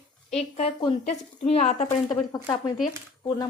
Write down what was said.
एक काय कोणत्याच तुम्ही आतापर्यंत फक्त आपण इथे पूर्ण.